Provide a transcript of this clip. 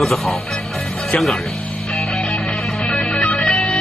子豪，香港人。